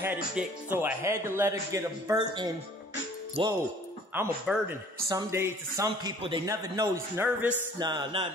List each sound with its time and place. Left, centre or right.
0.0 s speech: centre
4.1 s speech: centre